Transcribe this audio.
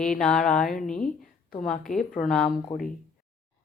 হে নারায়ণী, তোমাকে প্রণাম করি।